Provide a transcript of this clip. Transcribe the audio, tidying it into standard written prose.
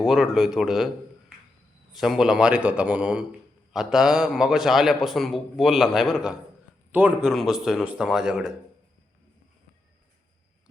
ओरडलोय थोडं, शंभूला मारित होता म्हणून. आता मगाशी आल्यापासून बोलला नाही बरं का, तोंड फिरून बसतोय नुसतं माझ्याकडे.